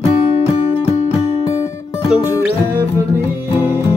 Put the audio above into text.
Don't you ever leave.